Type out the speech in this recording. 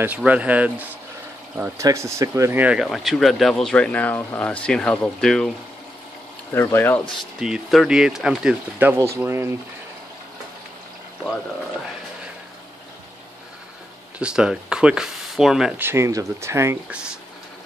Nice redheads, Texas cichlid here. I got my two red devils right now, seeing how they'll do. Everybody else, the 38's empty that the devils were in. But just a quick format change of the tanks.